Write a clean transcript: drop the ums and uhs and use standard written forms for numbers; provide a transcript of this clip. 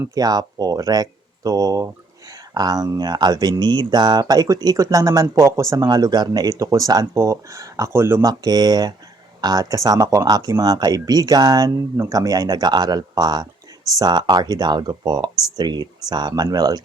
Quiapo, Recto, ang Avenida. Paikot-ikot lang naman po ako sa mga lugar na ito kung saan po ako lumaki at kasama ko ang aking mga kaibigan nung kami ay nag-aaral pa sa R. Hidalgo po Street sa Manuel L.